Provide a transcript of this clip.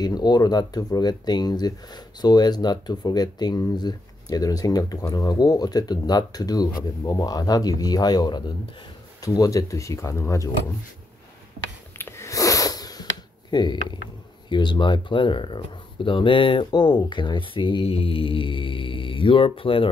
In order not to forget things, so as not to forget things. 얘들은 생략도 가능하고 어쨌든 not to do 하면 뭐뭐 안 하기 위하여라는 두 번째 뜻이 가능하죠. Okay, here's my planner. 그 다음에 oh, can I see your planner?